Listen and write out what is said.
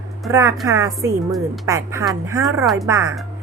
ราคา 48,500 บาท